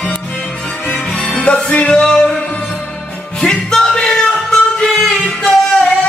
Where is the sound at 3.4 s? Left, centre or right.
Centre.